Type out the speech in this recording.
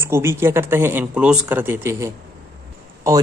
उसको भी क्या करता है, एनक्लोज कर देते हैं। और।